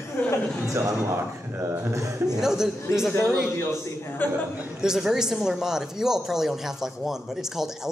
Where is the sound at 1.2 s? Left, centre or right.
Right.